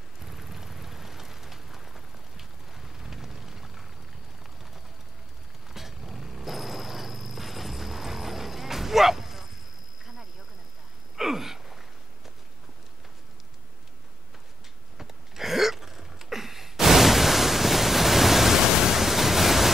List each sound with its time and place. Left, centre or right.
0.2 s vehicle: centre
5.7 s music: centre
11.1 s gasp: centre
15.0 s a sound: centre